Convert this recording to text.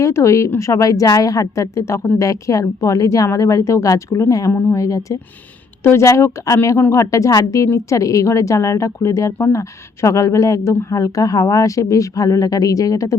তো ওই সবাই যায় হাঁটতে হাঁটতে, তখন দেখে আর বলে যে আমাদের বাড়িতেও গাছগুলো না এমন হয়ে গেছে। তো যাই হোক, আমি এখন ঘরটা ঝাড় দিয়ে নিচ্ছি। আর এই ঘরের জানালাটা খুলে দেওয়ার পর না সকালবেলা একদম হালকা হাওয়া আসে, বেশ ভালো লাগে। আর এই জায়গাটাতে।